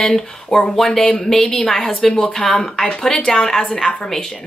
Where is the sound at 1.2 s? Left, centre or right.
Centre.